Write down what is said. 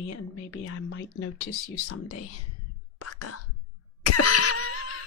And maybe I might notice you someday. Baka.